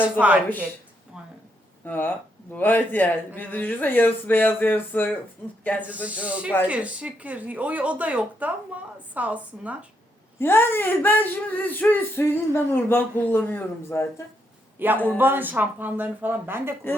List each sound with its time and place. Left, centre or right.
0.0 s speech: right
1.8 s speech: left
5.8 s speech: right
10.4 s speech: left
14.9 s a man's voice: left
15.2 s speech: right